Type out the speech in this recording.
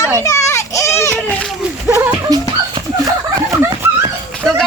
তো।